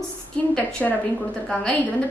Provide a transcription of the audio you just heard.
Skin texture அப்படின்னு கொடுத்துருக்காங்க. இது வந்து